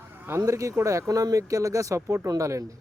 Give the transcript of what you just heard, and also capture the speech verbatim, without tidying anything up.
అందరికీ కూడా ఎకనామికల్గా సపోర్ట్ ఉండాలండి.